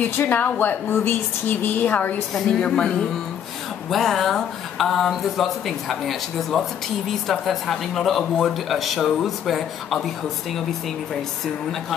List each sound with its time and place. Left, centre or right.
0.0 s a woman's voice: left
2.3 s speech: centre